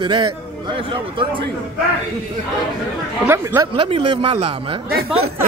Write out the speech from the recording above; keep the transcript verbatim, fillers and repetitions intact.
That. Last year I was thirteen. Let me let, let me live my life, man. They both.